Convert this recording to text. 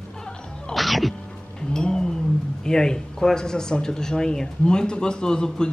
E aí, qual é a sensação, tia do joinha? Muito gostoso o pudim.